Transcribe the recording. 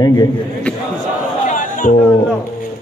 तो।